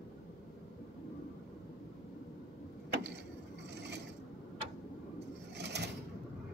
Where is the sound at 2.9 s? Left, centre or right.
Right.